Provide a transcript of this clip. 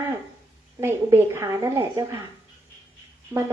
าก ในอุเบกขานั่นแหละเจ้าค่ะ